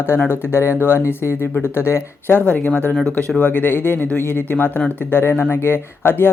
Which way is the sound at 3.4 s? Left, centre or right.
Left.